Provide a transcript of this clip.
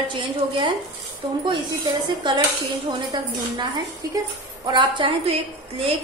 Change हो गया है, तो हमको इसी तरह से कलर चेंज होने तक भूनना है, ठीक है। और आप चाहें तो एक